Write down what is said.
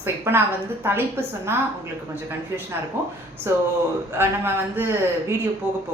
So இப்போ நான் வந்து தலைப்பு சொன்னால் உங்களுக்கு கொஞ்சம் கன்ஃபியூஷனாக இருக்கும். ஸோ நம்ம வந்து வீடியோ போக போக.